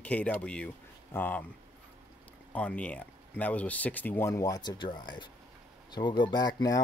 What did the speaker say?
kW on the amp. And that was with 61 watts of drive. So we'll go back now.